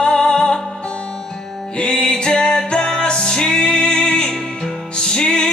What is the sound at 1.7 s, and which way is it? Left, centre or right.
Music, left.